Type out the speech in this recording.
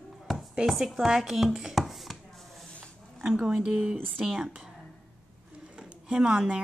Basic black ink. I'm going to stamp him on there.